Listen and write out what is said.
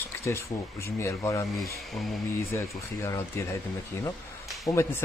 تكتشفوا جميع البرامج والمميزات والخيارات ديال هذه الماكينة. وما تنساوش.